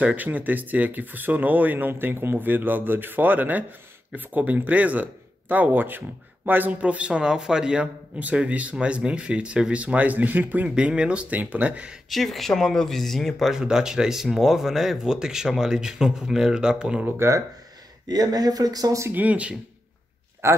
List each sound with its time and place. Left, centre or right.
0.0 s speech: right
10.7 s speech: centre
12.1 s speech: centre
17.2 s speech: right
18.0 s speech: right
19.1 s speech: right
20.4 s speech: right